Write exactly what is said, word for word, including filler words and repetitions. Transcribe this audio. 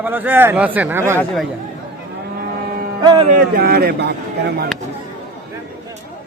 ভালো আছেন? ভালো আছেন, হ্যাঁ ভাই। আছি ভাইয়া। আরে যা রে বাপ, কেন মারছিস?